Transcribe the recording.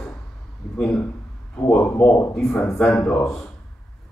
Between two or more different vendors.